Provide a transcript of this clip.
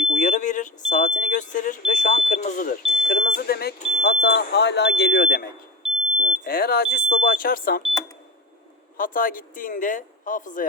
Uyarı verir, saatini gösterir ve şu an kırmızıdır. Kırmızı demek hata hala geliyor demek. Evet. Eğer acil stopu açarsam hata gittiğinde hafızaya